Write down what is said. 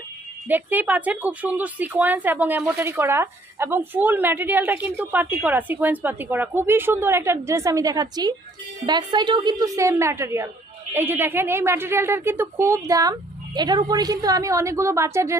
দেখতেই পাচ্ছেন খুব সুন্দর সিকোয়েন্স এবং এমব্রয়ডারি করা এবং ফুল ম্যাটেরিয়ালটা কিন্তু পাতি করা, সিকোয়েন্স পাতি করা। খুবই সুন্দর একটা ড্রেস আমি দেখাচ্ছি। ব্যাক সাইডেও কিন্তু সেম ম্যাটেরিয়াল। এই যে দেখেন, এই ম্যাটেরিয়ালটার কিন্তু খুব দাম। এটার উপরে কিন্তু আমি অনেকগুলো বাচ্চা ড্রেস।